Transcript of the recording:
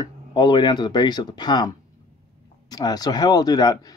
All the way down to the base of the palm. So how I'll do that